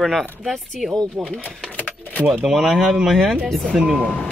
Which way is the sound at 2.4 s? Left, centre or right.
Centre.